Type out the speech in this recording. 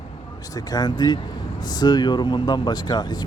İşte kendi sığ yorumundan başka hiçbir